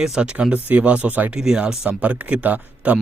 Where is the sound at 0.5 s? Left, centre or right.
Right.